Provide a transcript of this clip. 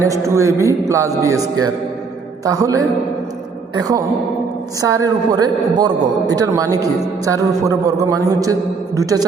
Two a b plus b square। তাহলে এখন চারের উপরে বর্গ, এটার মানে কি? চারের উপরে বর্গ মানে হচ্ছে দুইটা।